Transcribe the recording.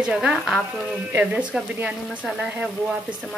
जगह आप एवरेस्ट का बिरयानी मसाला है वो आप इस्तेमाल।